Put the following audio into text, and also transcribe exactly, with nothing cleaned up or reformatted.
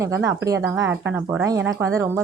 எனக்கு வந்து அப்படியே தாங்க ஆட் பண்ண போகிறேன். எனக்கு வந்து ரொம்ப.